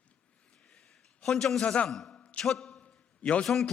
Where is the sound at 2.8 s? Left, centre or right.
Left.